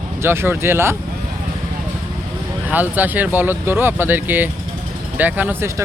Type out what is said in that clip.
যশোর জেলা। হাল চাষের বলদ গরু আপনাদেরকে দেখানোর চেষ্টা।